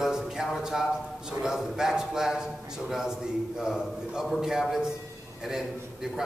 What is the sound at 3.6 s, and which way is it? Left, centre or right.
A man's voice, centre.